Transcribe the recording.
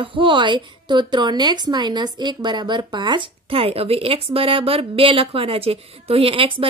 હોય તો 3 x minus 1 બરાબર 5 થાય. હવે એક્સ બરાબર 2 લખવાના છે, તો અહીંયા એક્સ.